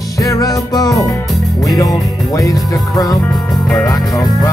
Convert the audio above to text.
Share a bone, we don't waste a crumb where I come from.